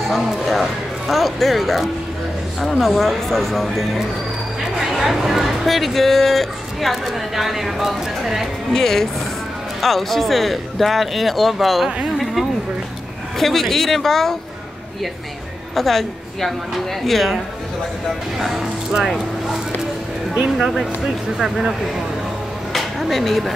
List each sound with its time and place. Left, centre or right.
0.5 s speech: centre
8.7 s speech: centre
13.4 s speech: centre
15.7 s a woman's voice: centre
18.4 s speech: centre
22.7 s a sound: centre